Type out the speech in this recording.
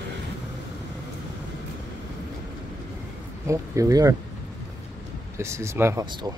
Well, here we are. This is my hostel.